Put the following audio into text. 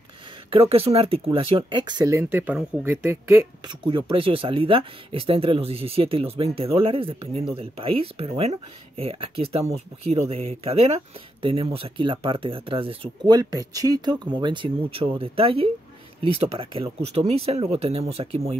Creo que es una articulación excelente para un juguete cuyo precio de salida está entre los 17 y los 20 dólares, dependiendo del país. Pero bueno, aquí estamos, giro de cadera. Tenemos aquí la parte de atrás de su cuello, pechito, como ven, sin mucho detalle. Listo para que lo customicen. Luego tenemos aquí movimiento.